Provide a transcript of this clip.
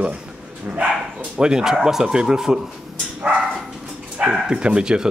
What's your favorite food? Take temperature first.